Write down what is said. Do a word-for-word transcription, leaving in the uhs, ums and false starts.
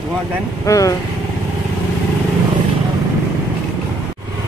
Dungagan? Mm.